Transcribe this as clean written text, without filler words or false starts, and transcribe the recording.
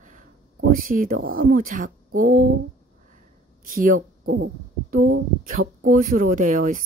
꽃이 너무 작고 귀엽고 또 겹꽃으로 되어